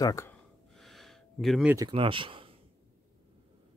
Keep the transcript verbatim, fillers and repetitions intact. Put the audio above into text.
Так, герметик наш.